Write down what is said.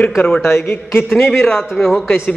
करवट आएगी, कितनी भी रात में हो, कैसी।